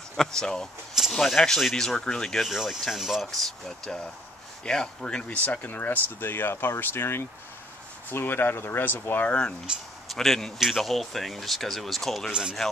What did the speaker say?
So, but actually these work really good. They're like 10 bucks. But yeah, we're going to be sucking the rest of the power steering fluid out of the reservoir, and I didn't do the whole thing just because it was colder than hell.